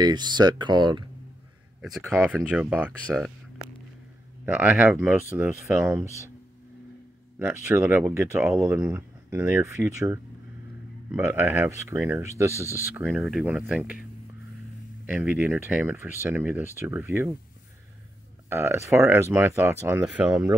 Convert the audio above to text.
A set called, it's a Coffin Joe box set. Now, I have most of those films. Not sure that I will get to all of them in the near future, but I have screeners. This is a screener. I do want to thank MVD Entertainment for sending me this to review. As far as my thoughts on the film,